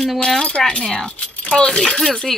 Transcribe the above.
In the world right now. Probably because he